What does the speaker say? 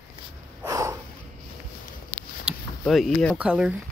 But yeah, color.